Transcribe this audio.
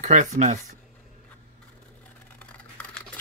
Christmas.